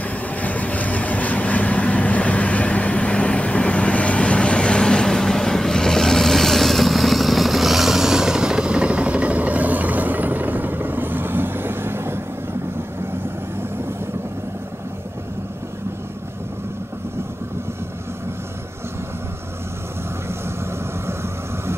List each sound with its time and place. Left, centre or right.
0.0 s vehicle: left; by 12.2 s right
21.1 s vehicle: right